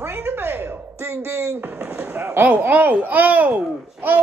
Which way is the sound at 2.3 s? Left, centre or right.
Right.